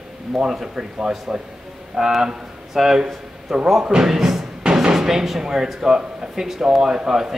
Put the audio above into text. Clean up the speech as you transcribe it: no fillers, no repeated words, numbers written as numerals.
Monitor pretty closely. So the rocker is a suspension where it's got a fixed eye at both